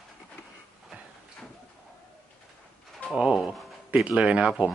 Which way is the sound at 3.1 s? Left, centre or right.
Centre.